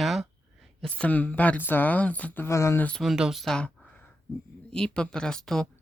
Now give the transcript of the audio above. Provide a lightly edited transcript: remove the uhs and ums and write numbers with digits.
Jestem bardzo zadowolony z Windowsa i po prostu.